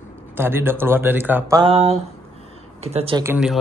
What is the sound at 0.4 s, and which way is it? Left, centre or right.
Speech, centre.